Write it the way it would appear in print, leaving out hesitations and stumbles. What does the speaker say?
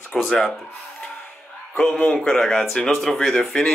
Scusate. Comunque ragazzi, il nostro video è finito.